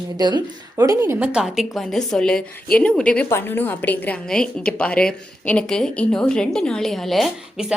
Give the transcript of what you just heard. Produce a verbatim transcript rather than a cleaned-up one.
உடனே நம்ம கார்த்திக் வந்து சொல்லு, என்ன உதவி பண்ணணும் அப்படிங்கிறாங்க. இங்கே பாரு, எனக்கு இன்னும் ரெண்டு நாளையால் விசா.